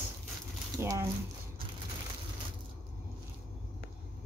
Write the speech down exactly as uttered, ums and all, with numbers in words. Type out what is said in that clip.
Yan.